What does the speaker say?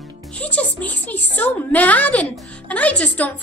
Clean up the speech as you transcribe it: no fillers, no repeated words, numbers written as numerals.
He just makes me so mad, and I just don't